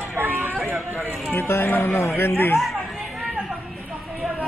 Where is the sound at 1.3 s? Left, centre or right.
Left.